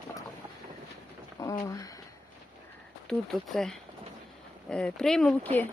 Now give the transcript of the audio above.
О, тут оце примулки.